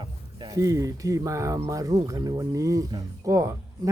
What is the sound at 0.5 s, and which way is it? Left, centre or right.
Speech, right.